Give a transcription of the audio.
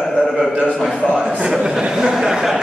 That about does my thoughts.